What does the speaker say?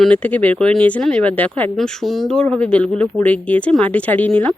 উনুনের থেকে বের করে নিয়েছিলাম। এবার দেখো একদম সুন্দরভাবে বেলগুলো পুড়ে গিয়েছে, মাটি ছাড়িয়ে নিলাম।